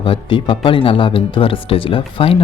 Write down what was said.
வத்தி பப்பாளி நல்லா வெந்து வர ஸ்டேஜில் ஃபைனல்.